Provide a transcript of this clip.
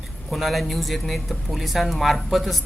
कोणाला न्यूज येत नाही, तर पोलिसांमार्फतच.